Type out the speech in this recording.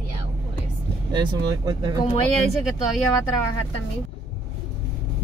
Por eso. Eso me doy cuenta. Como ella dice que todavía va a trabajar también.